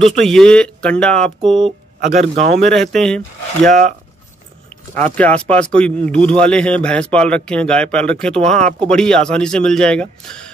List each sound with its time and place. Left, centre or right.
0.0 s speech: centre
2.0 s speech: right
2.6 s speech: centre
4.9 s speech: centre